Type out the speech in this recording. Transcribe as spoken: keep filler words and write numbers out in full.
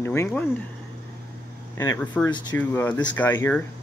New England, and it refers to uh, this guy here.